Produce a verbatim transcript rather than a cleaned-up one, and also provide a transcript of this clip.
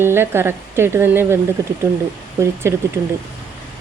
നല്ല കറക്റ്റായിട്ട് തന്നെ വെന്ത് കിട്ടിയിട്ടുണ്ട്, പൊരിച്ചെടുത്തിട്ടുണ്ട്.